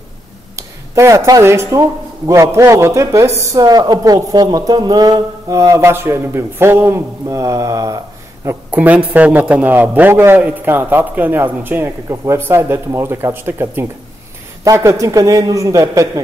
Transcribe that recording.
Така, това нещо го аплодвате през upload формата на вашия любим форум, комент формата на блога и така нататък, няма значение какъв уебсайт, дето може да качвате картинка. Тая картинка не е нужно да е 5.